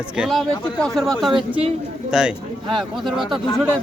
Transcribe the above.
আজকে? কলা বেচছি, কচের পাতা বেচছি। তাই? হ্যাঁ, কচের পাতা 200 টাকা।